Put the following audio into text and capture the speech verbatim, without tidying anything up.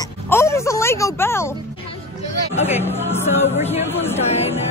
Oh, there's a Lego bell. Okay, so we're here in Flo's Diner.